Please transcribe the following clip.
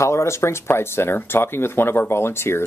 Colorado Springs Pride Center, talking with one of our volunteers.